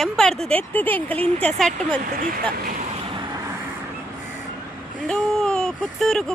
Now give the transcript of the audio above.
ಕೆಂಪಾಡ್ದು ದೆತ್ತದ ಎಂಕಲ್ ಇಂಚ ಸಟ್ಟು ಮಂತುದಿತ್ತ. ಉಂದು ಪುತ್ತೂರುಗು.